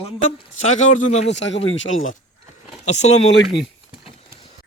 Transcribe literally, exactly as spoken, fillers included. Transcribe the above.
চা খাওয়ার জন্য আমরা চা খাবো ইনশাল্লাহ। আসসালামু আলাইকুম।